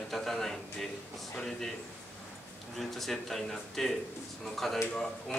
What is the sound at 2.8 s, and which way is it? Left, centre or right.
A man's voice, centre.